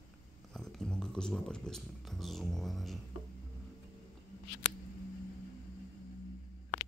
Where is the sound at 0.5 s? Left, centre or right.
Centre.